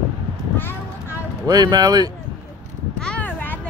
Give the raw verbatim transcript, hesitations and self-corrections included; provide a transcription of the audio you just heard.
I, I, Wait, Mally. I would rather.